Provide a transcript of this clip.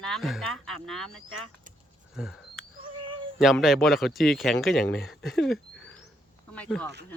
น้ำนะจ๊ะ อาบน้ำนะจ๊ะ ยำได้บ่ล่ะ ข้าวจี่แข็งคือหยังนี่ ทำไมกรอบ